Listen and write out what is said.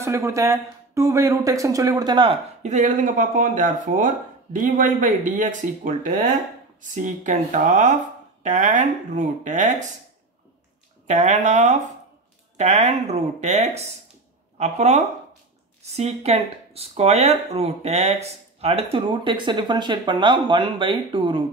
சொல்லி கொடுத்தேன்? 2 by root எக்ஸ்ன்னு சொல்லி கொடுத்தேனா? இதை எழுதுங்க பார்ப்போம். Therefore dy by dx equal to secant of tan root x tan of tan root x, அப்புறம் secant square root x, அடுத்து ரூட் எக்ஸை டிஃபரன்ஷியேட் பண்ணால் 1 by 2 root.